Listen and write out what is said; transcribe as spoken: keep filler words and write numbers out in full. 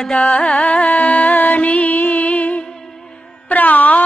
దాని. ప్రా.